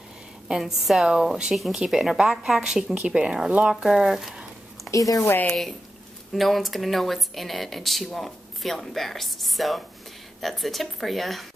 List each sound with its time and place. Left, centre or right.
0.5 s speech: centre
4.9 s a woman's voice: left
5.5 s speech: centre